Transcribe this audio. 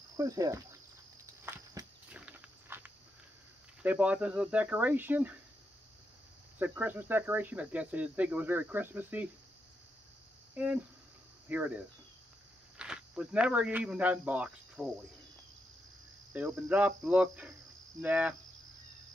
Was him. They bought this as a decoration. It said Christmas decoration. I guess they didn't think it was very Christmassy. And here it is. Was never even unboxed fully. They opened it up, looked, nah.